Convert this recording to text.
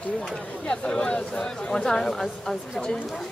Do that. One time I was pitching.